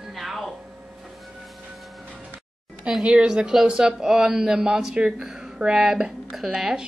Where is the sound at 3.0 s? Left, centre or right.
Centre.